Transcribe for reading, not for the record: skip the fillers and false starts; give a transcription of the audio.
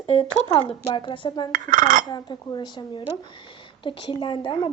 Top aldık bu arkadaşlar. Ben fırçayla falan pek uğraşamıyorum. Bu da kirlendi ama.